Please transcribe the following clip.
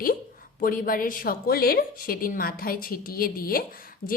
পরিবারের সকলের সেদিন মাথায় ছিটিয়ে দিয়ে যে।